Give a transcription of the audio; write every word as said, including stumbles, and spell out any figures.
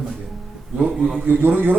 말이에요. 요, 요, 요, 요런 요런.